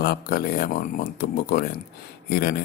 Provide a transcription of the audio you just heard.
আলাপকালে এমন মন্তব্য করেন ইরানের।